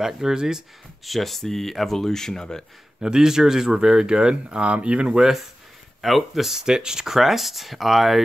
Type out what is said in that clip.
Jerseys. It's just the evolution of it. Now these jerseys were very good. Even without the stitched crest, I